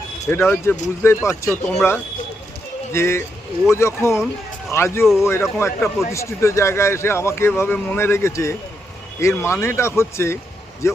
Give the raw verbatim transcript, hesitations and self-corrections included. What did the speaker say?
সেটা হচ্ছে, বুঝতেই পারছো তোমরা যে ও যখন আজও এরকম একটা প্রতিষ্ঠিত জায়গায় এসে আমাকে এভাবে মনে রেখেছে, এর মানেটা হচ্ছে যে।